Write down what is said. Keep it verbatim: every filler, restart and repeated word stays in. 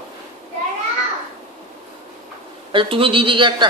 আচ্ছা তুমি দিদিকে একটা।